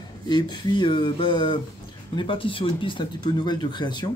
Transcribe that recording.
Et puis, on est parti sur une piste un petit peu nouvelle de création.